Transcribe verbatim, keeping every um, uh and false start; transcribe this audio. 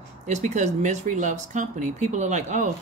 It's because misery loves company. People are like, oh,